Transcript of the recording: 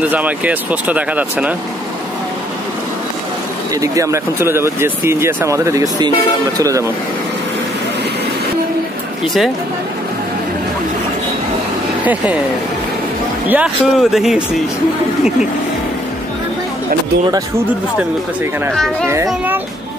জামাইকে স্পষ্ট দেখা যাচ্ছে না। এদিক দিয়ে আমরা এখন চলে যাবো, যে সিএনজি আছে আমাদের এদিকে সিএনজি আমরা চলে যাব। কিসে? ইয়াহু, দেখি গেছি। মানে দোনোটা সুদূর দুষ্টামি করতেছে এখানে আসে। হ্যাঁ।